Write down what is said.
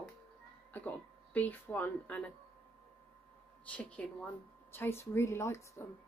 I got a beef one and a chicken one. Chase really likes them.